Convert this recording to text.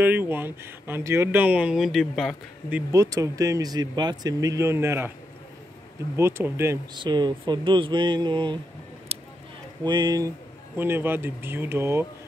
One and the other one when they back, the both of them is about ₦1 million. The both of them. So for those when whenever they build or.